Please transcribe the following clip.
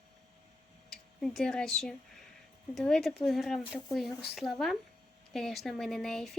До речі, давайте поиграем в таку игру слова. Конечно, мы не на эфире.